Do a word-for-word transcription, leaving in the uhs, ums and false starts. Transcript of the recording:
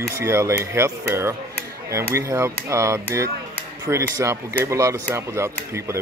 U C L A Health Fair, and we have uh, did pretty sample, gave a lot of samples out to people.